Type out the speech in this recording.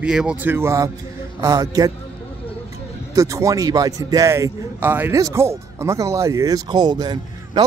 Be able to get the 20 by today. It is cold. I'm not gonna lie to you, it is cold, and not